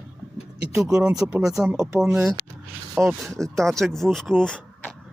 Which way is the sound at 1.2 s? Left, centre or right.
Right.